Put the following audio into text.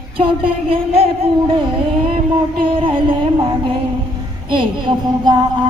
छोटे गेले पुढे, मोठे राहिले मागे. एक फुगा.